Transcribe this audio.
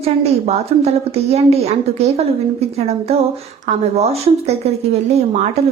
Bathroom తలుపు తీయండి అంటూ కేకలు వినిపించడంతో ఆమె వాష్రూమ్స్ దగ్గరికి వెళ్ళి మాటలు.